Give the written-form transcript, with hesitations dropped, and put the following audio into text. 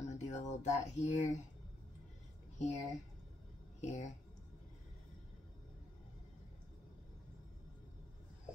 I'm going to do a little dot here, here, here.